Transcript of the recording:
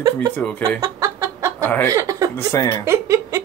For me too, okay? Alright, I'm just saying.